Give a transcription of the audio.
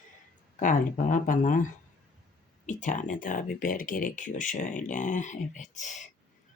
Galiba bana bir tane daha biber gerekiyor şöyle. Evet.